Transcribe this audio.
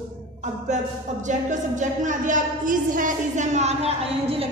अब ऑब्जेक्ट को सब्जेक्ट बना दिया। अब इज है, is M R है, ING।